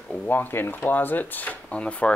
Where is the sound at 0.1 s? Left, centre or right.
Left.